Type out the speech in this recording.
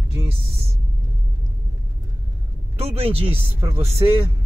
Jeans. Tudo em jeans para você.